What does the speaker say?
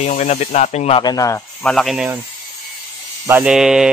Yung kinabit nating makina, malaki na yun. Bale,